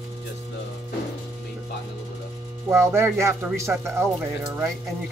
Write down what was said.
Just the main panel over the. Well, there you have to reset the elevator, right? And you